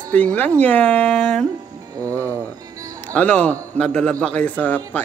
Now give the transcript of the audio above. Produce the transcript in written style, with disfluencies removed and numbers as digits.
Testing lang yan. Oh. Ano, nadala ba kayo sa